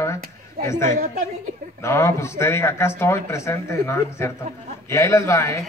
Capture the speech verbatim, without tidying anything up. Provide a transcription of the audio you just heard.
Este, no, pues usted diga, acá estoy presente. No, no es cierto. Y ahí les va, ¿eh?